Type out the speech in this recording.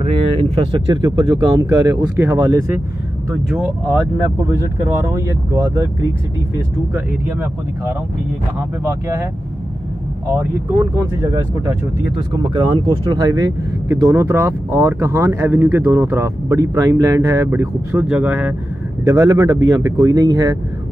रहे हैं, इंफ्रास्ट्रक्चर के ऊपर जो काम कर रहे हैं उसके हवाले से। तो जो आज मैं आपको विज़िट करवा रहा हूँ ये ग्वादर creek city phase 2 का एरिया मैं आपको दिखा रहा हूँ कि ये कहाँ पे वाक़ है और ये कौन कौन सी जगह इसको टच होती है। तो इसको मकरान कोस्टल हाईवे के दोनों तरफ और कहान एवेन्यू के दोनों तरफ बड़ी प्राइम लैंड है, बड़ी खूबसूरत जगह है। डेवलपमेंट अभी यहाँ पे कोई नहीं है।